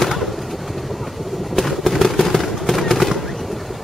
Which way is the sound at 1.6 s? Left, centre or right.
Centre.